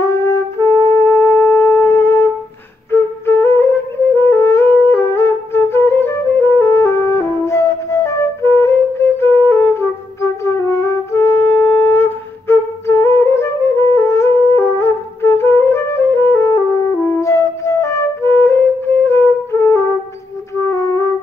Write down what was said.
(no speech)